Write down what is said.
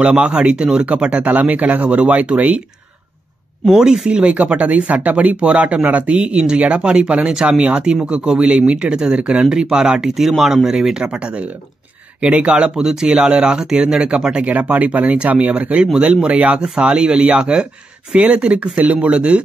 மூலமாக அடித்து நொறுக்கப்பட்ட தலைமை கழக வருவாய்த்துறை மோடி சீல் வைக்கப்பட்டதை சட்டப்படி போராட்டம் நடத்தி இன்று எடப்பாடி பழனிசாமி அதிமுக கோவிலை மீட்டெடுத்ததற்கு நன்றி பாராட்டி தீர்மானம் நிறைவேற்றப்பட்டது. இடைக்கால பொதுச் செயலாளராக தேர்ந்தெடுக்கப்பட்ட எடப்பாடி பழனிசாமி அவர்கள் முதல் முறையாக சாலை வழியாக சேலத்திற்கு செல்லும் பொழுது.